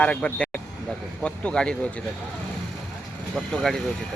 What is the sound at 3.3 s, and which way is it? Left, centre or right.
Speech, centre.